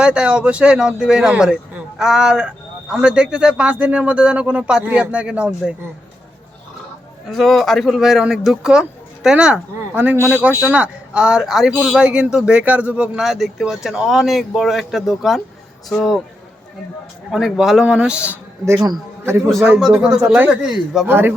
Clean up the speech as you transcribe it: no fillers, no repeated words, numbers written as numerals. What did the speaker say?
তাই অবশ্যই নক দিবে এই নাম্বারে। আর আমরা দেখতে চাই 5 দিনের মধ্যে যেন কোনো পাত্রী আপনাকে নক দেয়। তো আরিফুল ভাইয়ের অনেক দুঃখ, তাই না? অনেক মনে কষ্ট না? আর আরিফুল ভাই কিন্তু বেকার যুবক না, দেখতে পাচ্ছেন অনেক বড় একটা দোকান। সো অনেক ভালো মানুষ। দেখুন আরিফুল ভাই দোকান চালায়। আরিফুল।